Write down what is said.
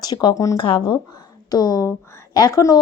কখন খাবো। তো এখন।